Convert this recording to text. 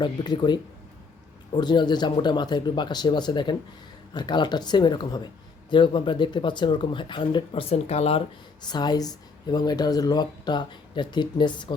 বিক্রি করি। অরিজিনাল যে জাম্বোটা মাথায় একটু বাঁকা শেপ আছে দেখেন, আর কালারটা সেম এরকম হবে যেরকম আপনারা দেখতে পাচ্ছেন ওরকম 100% কালার, সাইজ এবং এটার যে লকটা, এটার থিকনেস।